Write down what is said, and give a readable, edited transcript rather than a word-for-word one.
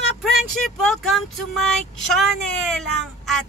Mga friendship, welcome to my channel, ang